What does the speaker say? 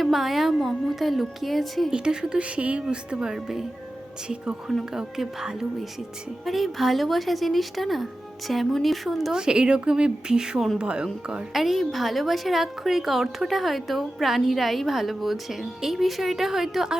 মায়া মমতা লুকিয়ে আছে, এটা শুধু সেই বুঝতে পারবে যে কখনো কাউকে ভালোবেসেছে। আর এই ভালোবাসা জিনিসটা না যেমনই সুন্দর, সেই রকমই ভীষণ ভয়ঙ্কর। আর এই ভালোবাসার আক্ষরিক অর্থটা হয়তো প্রাণীরাই ভালো বোঝে। এই বিষয়টা হয়তো।